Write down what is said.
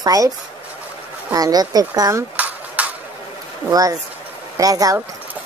Fights, and Ritwik Kam was pressed out.